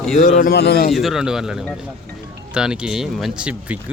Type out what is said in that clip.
ఇది రెండు వందలనే ఉంది. దానికి మంచి బిగ్.